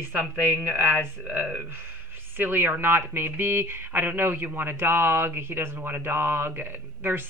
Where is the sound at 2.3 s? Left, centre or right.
Right.